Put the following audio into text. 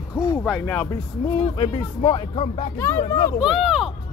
Cool right now. Be smooth and be smart and come back and do it another way.